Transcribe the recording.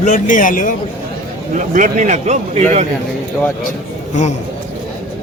Blood નહીં હાલે હો. બ્લડ નહીં નાખતો. એ તો વાત છે. હા.